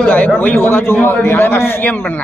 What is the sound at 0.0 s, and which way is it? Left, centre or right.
Speech, left.